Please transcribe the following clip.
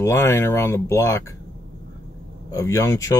Line around the block of young children.